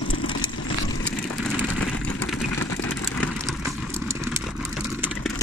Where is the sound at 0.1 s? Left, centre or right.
Left.